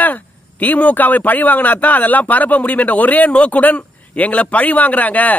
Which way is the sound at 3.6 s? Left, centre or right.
Left.